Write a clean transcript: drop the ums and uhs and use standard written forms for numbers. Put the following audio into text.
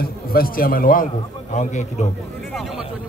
Vice Chairman wangu aongee kidogo.